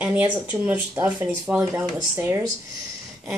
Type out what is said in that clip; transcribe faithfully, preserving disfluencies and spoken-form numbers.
And he has too much stuff and he's falling down the stairs.